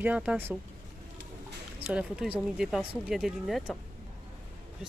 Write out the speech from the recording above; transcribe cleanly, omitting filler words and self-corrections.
Bien un pinceau. Sur la photo, ils ont mis des pinceaux, bien des lunettes. Je